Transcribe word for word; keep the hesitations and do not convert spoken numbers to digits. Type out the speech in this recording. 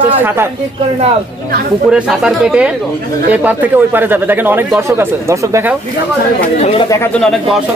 সাঁতার, পুকুরে সাঁতার কেটে এপার থেকে ওই পারে যাবে। দেখেন অনেক দর্শক আছে, দর্শক দেখাও, খেলাটা দেখার জন্য অনেক দর্শক।